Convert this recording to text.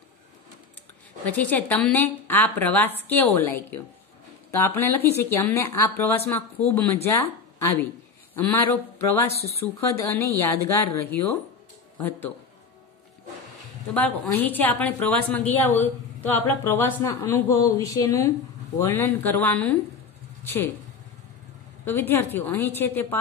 પછી છે, તમને આ પ્રવાસ કેવો લાગ્યો? તો આપણે લખી શકીએ, અમને આ પ્રવાસમાં ખૂબ મજા આવી. અમારો પ્રવાસ સુખદ અને યાદગાર રહ્યો હતો. તો બાળકો, અહીં છે આપણે પ્રવાસમાં ગયા હોય તો આપણા પ્રવાસના અનુભવો વિશેનું વર્ણન કરવાનું છે. તો વિદ્યાર્થીઓ, અહીં છે તે.